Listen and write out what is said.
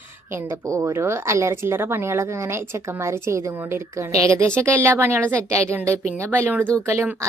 എന്താ ഓരോ അല്ലറ ചില്ലറ പണികളൊക്കെ ഇങ്ങനെ ചെക്കന്മാർ ചെയ്തും കൊണ്ടിരിക്കുകയാണ്. ഏകദേശമൊക്കെ എല്ലാ പണികളും സെറ്റ് ആയിട്ടുണ്ട്. പിന്നെ ബലൂൺ തൂക്കലും.